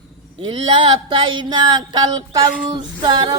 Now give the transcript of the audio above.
ইল্লা তাইনা কাল কাউসার।